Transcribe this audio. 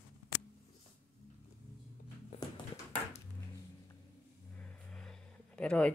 Pero.